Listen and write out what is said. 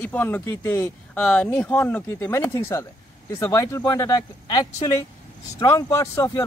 Ippon Nukite, Nihon Nukite, many things are there. It's a vital point attack. Actually, strong parts of your